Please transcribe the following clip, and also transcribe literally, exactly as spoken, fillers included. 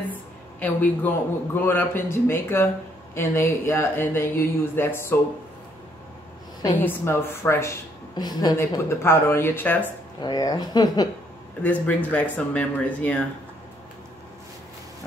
And we go growing up in Jamaica, and they uh, and then you use that soap, and you smell fresh. And then they put the powder on your chest. Oh yeah. This brings back some memories, yeah.